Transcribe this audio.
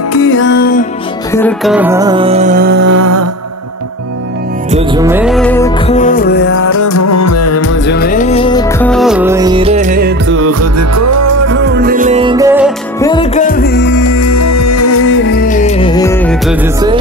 किया फिर कहाँ, तुझ में खोया रहूं मैं, मुझ में खोई रहे तू, खुद को ढूंढ लेंगे फिर कभी तुझसे।